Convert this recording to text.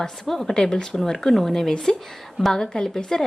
పసుపు, 1 table spoon వరకు నూనె వేసి బాగా కలిపేసి.